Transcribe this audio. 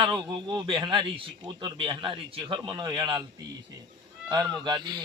ગોગો બેહનારી શિકોતર બેહનારી ચેખર મને વેણ આલતી છે. અર હું ગાદીની.